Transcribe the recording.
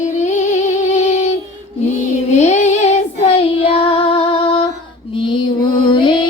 నీవే యేసయ్యా, నీవు.